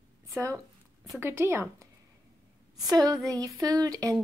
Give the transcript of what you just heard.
So it's a good deal. So the food and